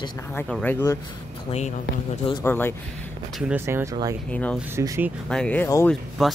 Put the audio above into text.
It's not like a regular plain avocado toast or like tuna sandwich or like, you know, sushi. Like, it always busts.